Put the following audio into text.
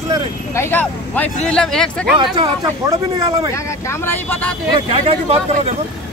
कहीं का मैं फ्री ले एक सेकंड। अच्छा अच्छा फोटो भी निकाला मैं। कैमरा ही बता दे। क्या क्या की बात करो देखो।